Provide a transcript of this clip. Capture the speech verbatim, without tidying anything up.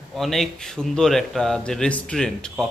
অনেক সুন্দর একটা যে রেস্টুরেন্ট।